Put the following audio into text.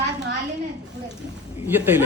आले नाही ते कुठे? येतंय.